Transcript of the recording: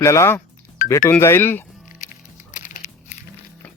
आपल्याला भेटून जाईल.